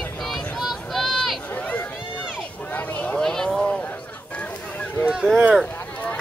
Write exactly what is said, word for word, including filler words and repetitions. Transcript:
Right there.